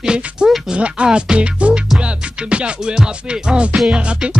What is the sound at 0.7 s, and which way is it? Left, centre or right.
Music, right.